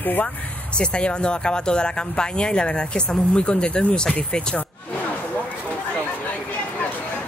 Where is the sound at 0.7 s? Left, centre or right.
Left.